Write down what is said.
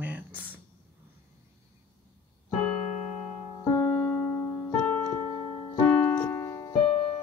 Romance.